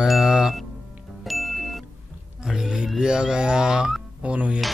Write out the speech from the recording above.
गया, अरे भी आ गया। ओनो ये।